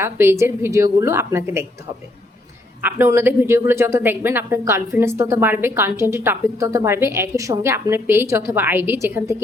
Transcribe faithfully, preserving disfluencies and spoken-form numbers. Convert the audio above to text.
পেজের ভিডিওগুলো আপনাকে দেখতে হবে। আপনি অন্যদের ভিডিওগুলো যত দেখবেন, আপনার কনফিডেন্স তত বাড়বে, কন্টেন্টের টপিক তত বাড়বে। একই সঙ্গে আপনার পেজ অথবা আইডি যেখান থেকে।